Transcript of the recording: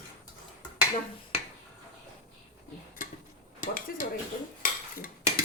കുറച്ച് ചോറ് കിട്ടും.